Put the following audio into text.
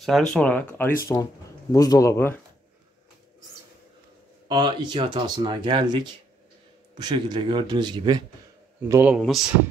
Servis olarak Ariston buzdolabı A2 hatasına geldik. Bu şekilde gördüğünüz gibi dolabımız.